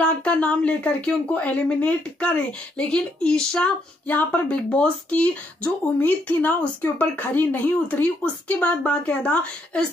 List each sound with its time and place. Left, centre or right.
0.0 s speech: centre